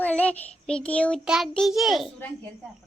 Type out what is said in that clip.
મને વિડીયો ઉતાર દીજે. સુરાન ઘેર જા.